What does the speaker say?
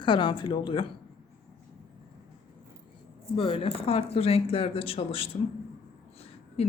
Karanfil oluyor. Böyle farklı renklerde çalıştım.